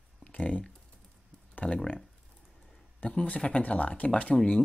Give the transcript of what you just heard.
Ok? Telegram. Então, como você faz para entrar lá? Aqui embaixo tem um link.